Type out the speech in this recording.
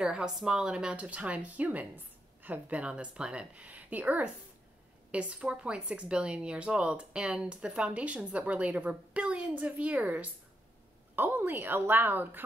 How small an amount of time humans have been on this planet. The Earth is 4.6 billion years old, and the foundations that were laid over billions of years only allowed